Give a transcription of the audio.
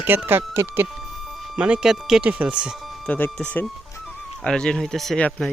কেত Kate Kate মানে কেত কেটে ফেলছে। তো দেখতেছেন, আর একজন হইতেছে আপনার।